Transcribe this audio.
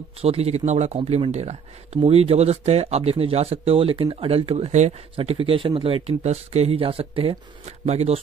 सोच लीजिए कितना बड़ा कॉम्प्लीमेंट दे रहा है। तो मूवी ज़बरदस्त है, आप देखने जा सकते हो, लेकिन अडल्ट है सर्टिफिकेशन, मतलब 18+ के ही जा सकते हैं। बाकी दोस्तों।